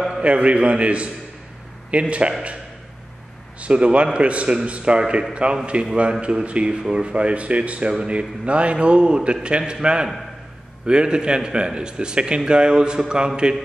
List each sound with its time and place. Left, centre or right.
0.2 s a man's voice: right
3.6 s a man's voice: right